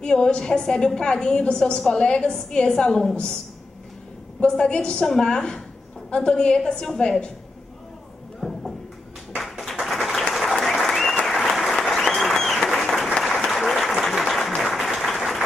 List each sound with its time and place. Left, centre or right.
0.0 s a woman's voice: left
4.5 s a woman's voice: centre
8.4 s clip-clop: centre
9.4 s a sound: centre
10.3 s applause: centre
13.3 s applause: centre